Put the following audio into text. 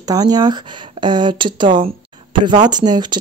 Czytaniach, czy to prywatnych, czy